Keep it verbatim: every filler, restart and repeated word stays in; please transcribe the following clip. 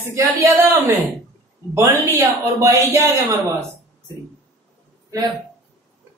क्या लिया था हमने, वन लिया, और y क्या आ गया हमारे पास, थ्री। क्लियर।